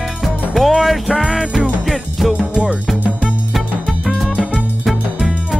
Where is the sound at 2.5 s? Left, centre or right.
Right.